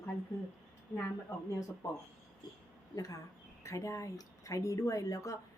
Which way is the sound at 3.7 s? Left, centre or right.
Left.